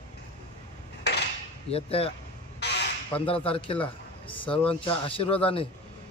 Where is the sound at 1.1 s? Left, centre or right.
Left.